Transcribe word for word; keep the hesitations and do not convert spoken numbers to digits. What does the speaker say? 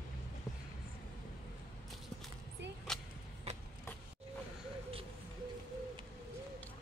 See?